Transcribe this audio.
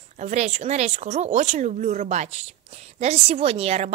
На речку хожу, очень люблю рыбачить. Даже сегодня я рыбачил.